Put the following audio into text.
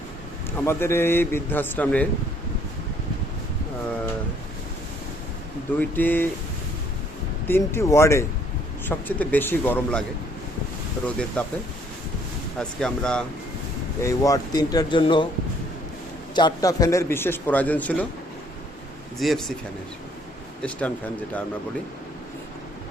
আমাদের এই বৃদ্ধাশ্রমে দুইটি তিনটি ওয়ার্ডে সবচেয়ে বেশি গরম লাগে রোদের তাপে। আজকে আমরা এই ওয়ার্ড তিনটার জন্য চারটা ফ্যানের বিশেষ প্রয়োজন ছিল, জিএফসি ফ্যানের, স্ট্যান্ড ফ্যান যেটা আমরা বলি।